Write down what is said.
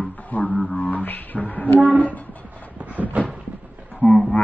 Predators to help prevent.